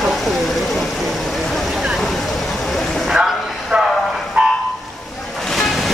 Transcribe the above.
Na místa.